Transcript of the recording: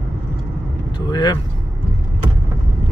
Tu je.